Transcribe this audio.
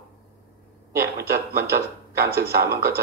เนี่ยมันจะการสื่อสารมันก็จะ